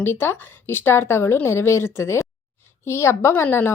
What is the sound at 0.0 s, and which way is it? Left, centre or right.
A woman's voice, left.